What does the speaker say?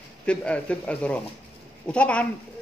تبقى دراما. وطبعا.